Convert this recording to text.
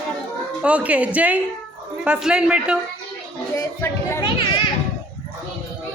Okay జై, first line పెట్టు.